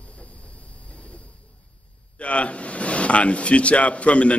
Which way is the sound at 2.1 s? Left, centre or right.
Left.